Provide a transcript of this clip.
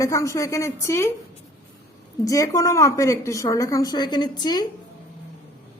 সরলরেখাংশ এঁকে নিচ্ছি, যে কোনো মাপের একটি সরলরেখাংশ এঁকে নিচ্ছি।